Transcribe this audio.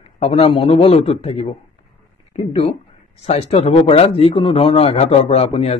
আপোনাৰ মনোবল অটুট থাকিব। কিন্তু স্বাস্থ্যত হ'ব পৰা যিকোনো ধৰণৰ আঘাতৰ পৰা আপুনি।